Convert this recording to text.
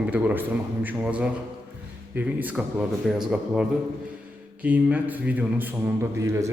Bir də quraşdırmaq mümkün olacaq. Evin iç qapıları da bəyaz qapılardır. Qiymət videonun sonunda deyiləcək.